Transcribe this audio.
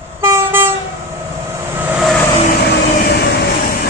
(no speech)